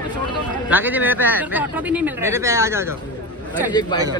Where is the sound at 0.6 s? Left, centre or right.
Centre.